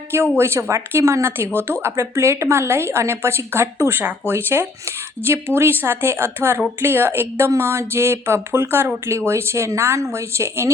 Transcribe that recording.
કેવું હોય છે, વાટકીમાં નથી હોતું, આપણે પ્લેટમાં લઈ અને પછી ઘાટું શાક હોય છે, જે પૂરી સાથે અથવા રોટલી, એકદમ જે ફુલકા રોટલી હોય છે, નાન હોય છે, એની.